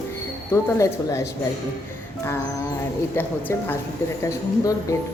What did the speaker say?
দোতলায় চলে আসবে আর কি। আর এটা হচ্ছে ভাসুরদের একটা সুন্দর বেড।